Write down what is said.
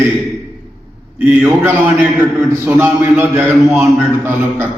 ఈ యువగళం అనేటటువంటి సునామీలో జగన్మోహన్ రెడ్డి తాలూకా.